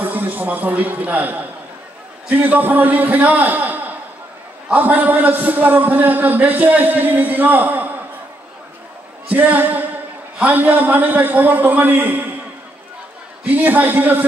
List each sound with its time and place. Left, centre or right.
0.0 s a man's voice: right
9.3 s a man's voice: right
13.5 s a man's voice: right